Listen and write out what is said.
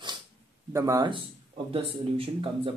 The mass of the solution comes up.